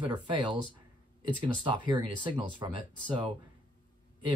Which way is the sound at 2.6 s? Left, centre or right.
Centre.